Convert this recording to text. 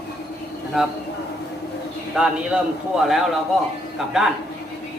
นะครับ ด้านนี้เริ่มทั่วแล้วเราก็กลับด้าน